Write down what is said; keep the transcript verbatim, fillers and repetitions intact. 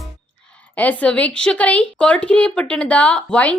S ವೀಕ್ಷಕರೇ, ಕೊರಟಗೆರೆ ಪಟ್ಟಣದ wine.